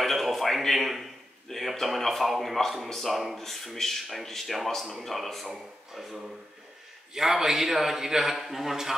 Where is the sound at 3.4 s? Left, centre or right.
Centre.